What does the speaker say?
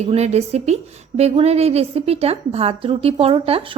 বেগুনের রেসিপি। বেগুনের এই রেসিপিটা ভাত, রুটি, পরোটা।